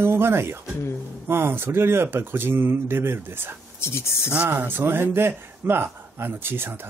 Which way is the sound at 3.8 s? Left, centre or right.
Left.